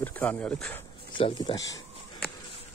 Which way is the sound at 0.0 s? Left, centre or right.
Centre.